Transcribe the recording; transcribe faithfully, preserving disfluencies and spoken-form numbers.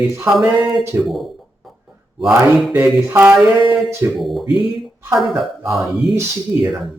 삼의 제곱 y 빼기 사의 제곱이 팔이다. 아, 이 식이 얘라는.